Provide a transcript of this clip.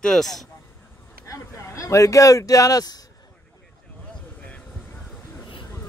This. Way to go, Dennis.